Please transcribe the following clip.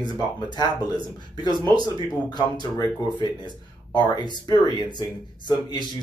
About metabolism, because most of the people who come to Redcore Fitness are experiencing some issues.